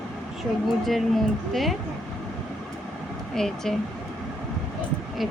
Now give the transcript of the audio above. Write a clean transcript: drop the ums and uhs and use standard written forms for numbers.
সবুজের মধ্যে এই যে।